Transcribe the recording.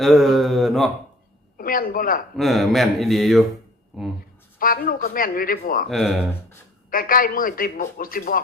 เออเนาะ แม่นบ่ล่ะ เออแม่นอีหลีอยู่ ฝันหนูก็แม่นอยู่เด้พ่อ เออ ใกล้ๆมื้อสิบอก